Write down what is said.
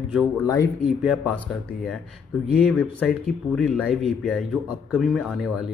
जो live API पास करती है। तो ये वेबसाइट की पूरी लाइव API जो अपकमिंग में आने वाली।